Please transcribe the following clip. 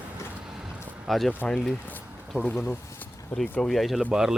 આજે ફાઇનલી થોડું ઘણું રિકવરી આવી છે, એટલે બહાર.